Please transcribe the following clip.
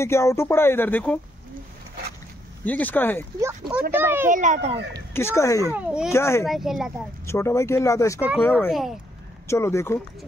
क्या ऑटो पड़ा है इधर, देखो ये किसका है? छोटा भाई खेल रहा था। किसका है ये? क्या है? भाई खेल रहा था। छोटा भाई खेल रहा था, इसका खोया हुआ है। चलो देखो।